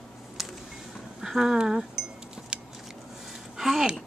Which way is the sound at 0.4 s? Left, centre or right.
Centre.